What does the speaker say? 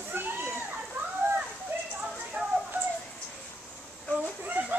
See. Oh, look, there's a